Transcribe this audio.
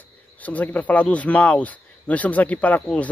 Estamos aqui para falar dos maus. Não estamos aqui para acusar.